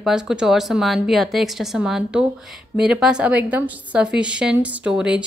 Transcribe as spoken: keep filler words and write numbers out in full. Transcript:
पास कुछ और सामान भी आता है, एक्स्ट्रा सामान, तो मेरे पास अब एकदम सफिशेंट स्टोरेज।